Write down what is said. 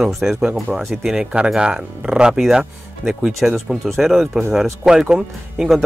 Ustedes pueden comprobar si tiene carga rápida de Quick Charge 2.0, el procesador es Qualcomm.